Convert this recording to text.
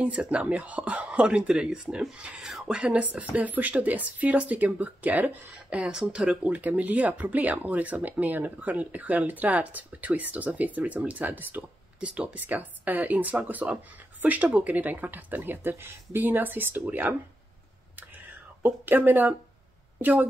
Finns ett namn, jag har inte det just nu. Och hennes första, det är fyra stycken böcker som tar upp olika miljöproblem och liksom med en skönlitterär twist och sen finns det liksom lite så här dystopiska inslag och så. Första boken i den kvartetten heter Binas historia. Och jag menar, jag